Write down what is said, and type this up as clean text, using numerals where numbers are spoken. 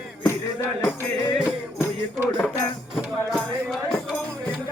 விடுதலைக்கு உயிர் கொடுத்த உங்கள் அனைவருக்கும்.